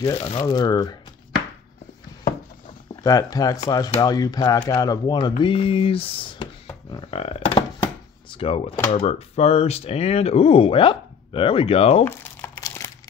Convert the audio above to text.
Get another fat pack slash value pack out of one of these. All right, let's go with Herbert first. And, ooh, yep, there we go.